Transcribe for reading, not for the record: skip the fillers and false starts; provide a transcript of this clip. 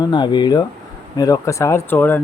నా వీడియో. మీరు ఒక్కసారి చూడండి.